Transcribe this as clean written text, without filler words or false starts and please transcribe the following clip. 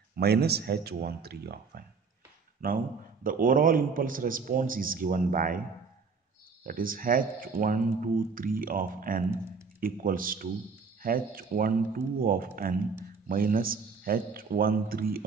Minus h13 of n. Now the overall impulse response is given by, that is h123 of n equals to h12 of n minus h13.